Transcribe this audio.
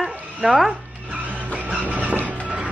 No?